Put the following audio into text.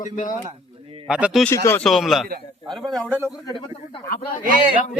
आता तू शिकव सोमला.